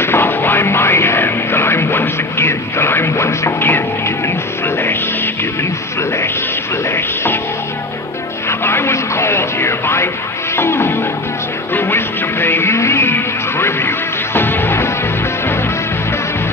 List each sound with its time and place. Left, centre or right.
0.0 s music: left
8.5 s radio: left
10.5 s music: left